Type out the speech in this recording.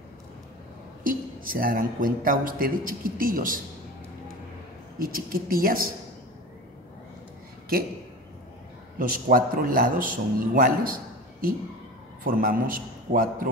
Y se darán cuenta ustedes, chiquitillos y chiquitillas, que los cuatro lados son iguales y formamos cuatro.